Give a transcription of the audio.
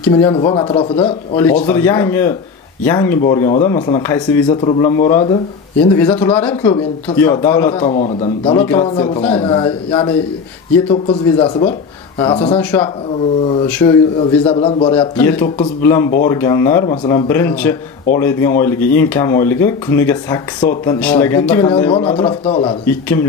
2 million von atrofida oylik Hozir chiqadi. Yangi borgan odam, masalan, qaysi viza turi bilan boradi? Endi viza turlari ham ko'p endi. Yo'q, davlat tomonidan, Davlat tomonidan bo'lsa, ya'ni E9 vizasi bor. Asosan shu viza bilan boryapti. E9 bilan borganlar, masalan, birinchi oladigan oyligi, eng kam oyligi kuniga 8 soatdan ishlaganda 2 million von atrofida oladi. 2.